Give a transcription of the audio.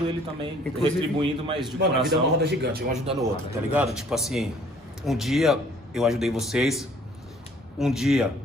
Ele também, inclusive, retribuindo, mas de coração. Mano, A vida é uma roda gigante, um ajudando o outro, tá ligado? Tipo assim, um dia eu ajudei vocês, um dia.